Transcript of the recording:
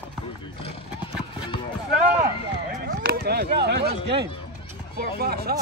Guys, that's game. 4-5.